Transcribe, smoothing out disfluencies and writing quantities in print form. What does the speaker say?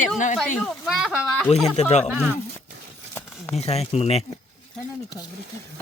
ลูบไปลูบมาเพราะว่า โอ้ย เห็นแต่ดอกมัน นี่ใช่มึงแน่ แค่นั้นนี่ข่อยบ่ได้กิน